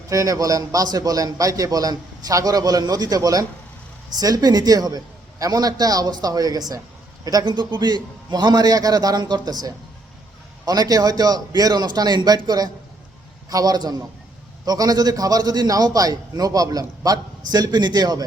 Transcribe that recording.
ট্রেনে বলেন, বাসে বলেন, বাইকে বলেন, সাগরে বলেন, নদীতে বলেন, সেলফি নিতেই হবে, এমন একটা অবস্থা হয়ে গেছে। এটা কিন্তু খুবই মহামারী আকারে ধারণ করতেছে। অনেকে হয়তো বিয়ের অনুষ্ঠানে ইনভাইট করে খাওয়ার জন্য, তো ওখানে যদি খাবার যদি নাও পাই, no problem, but selfie নিতেই হবে।